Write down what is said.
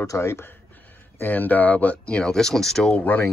Prototype. And but you know, this one's still running.